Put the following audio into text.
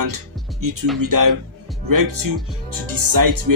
And it will redirect you to the site where